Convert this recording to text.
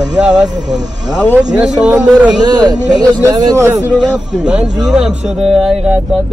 بیا عوض می‌کنیم. بیا شما برو. نه داداش، دمت گرم. من دیرم شده حقیقت. باید.